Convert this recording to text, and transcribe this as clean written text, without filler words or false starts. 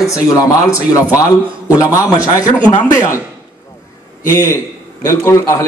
सही उलमाल, सही अफआल, उलमा मशाइख उन्हां दे आल। ये बिल्कुल अहले।